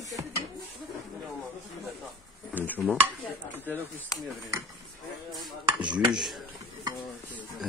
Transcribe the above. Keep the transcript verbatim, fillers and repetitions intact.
هانتوما جوج.